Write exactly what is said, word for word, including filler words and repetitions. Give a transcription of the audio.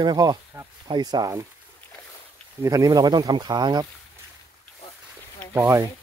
ไหมพ่อ ครับ ภาคอีสาน นี่พันนี้เราไม่ต้องทำค้างครับ ปล่อย